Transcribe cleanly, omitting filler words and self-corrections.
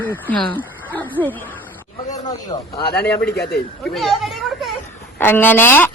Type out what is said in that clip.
അതാണ് ഞാൻ പിടിക്കാത്തേ. അങ്ങനെ.